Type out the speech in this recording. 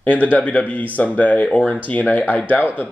in the WWE someday or in TNA. I doubt that